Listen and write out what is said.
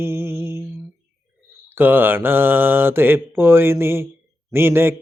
കാണാതെ പോയി നീ നിന്നെ.